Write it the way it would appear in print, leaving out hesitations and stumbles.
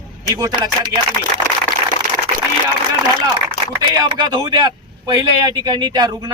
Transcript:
ही गोष्ट लक्षात घ्या तुम्ही. कितीही अपघात झाला, कुठेही अपघात होऊ द्यात, पहिले या ठिकाणी त्या रुग्ण.